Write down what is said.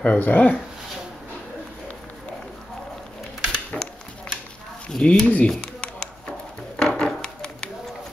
How's that? Easy.